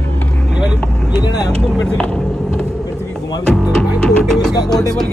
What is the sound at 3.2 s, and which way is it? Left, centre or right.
Speech, centre.